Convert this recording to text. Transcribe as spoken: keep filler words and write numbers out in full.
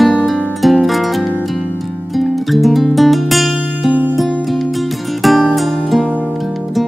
(no speech)